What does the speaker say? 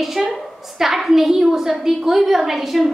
Start नहीं हो सकती, कोई भी ऑर्गेनाइजेशन।